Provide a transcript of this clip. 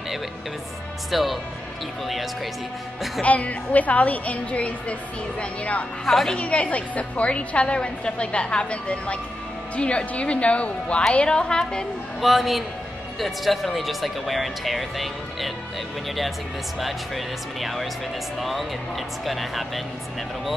It was still equally as crazy. And with all the injuries this season, you know, how do you guys like support each other when stuff like that happens? And like, do you even know why it all happened? Well, I mean, it's definitely just like a wear and tear thing. When you're dancing this much for this many hours for this long, it's gonna happen. It's inevitable.